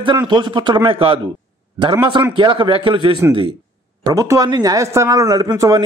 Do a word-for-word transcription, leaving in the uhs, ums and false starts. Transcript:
అభ్యర్థనను తోసిపుచ్చడమే కాదు, ధర్మాసనం కీలక వ్యాఖ్యలు చేసింది. ప్రభుత్వాన్ని న్యాయస్థానాలు నడిపించవని.